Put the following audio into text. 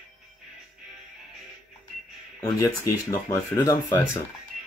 Und jetzt gehe ich nochmal für eine Dampfwalze.